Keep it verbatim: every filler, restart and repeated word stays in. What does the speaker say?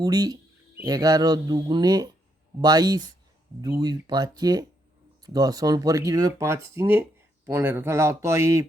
কুড়ি, এগারো দুগুণে বাইশ, দুই পাঁচে দশ, সমান পরে কী রইল? পাঁচ তিনে পনেরো। তাহলে অতএব।